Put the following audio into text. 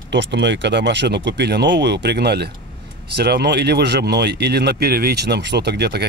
То, что мы, когда машину купили новую, пригнали, все равно или выжимной, или на первичном что-то где-то.